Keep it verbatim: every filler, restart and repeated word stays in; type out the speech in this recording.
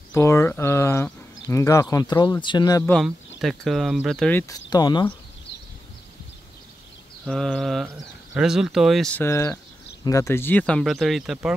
Por nga kontrollet që ne bëm tek mbretëritë tona, rezultoi se nga të gjitha mbretëritë e.